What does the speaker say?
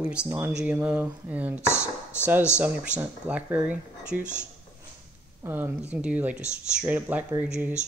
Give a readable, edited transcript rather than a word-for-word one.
Believe it's non-GMO, and it says 70% blackberry juice. You can do like just straight up blackberry juice.